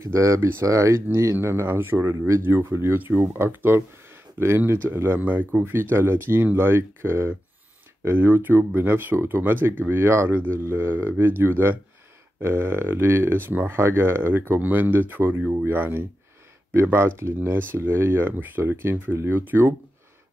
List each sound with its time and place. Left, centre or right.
0.0 s speech: right